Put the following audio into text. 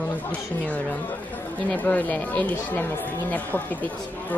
Düşünüyorum. Yine böyle el işlemesi, yine pofidik.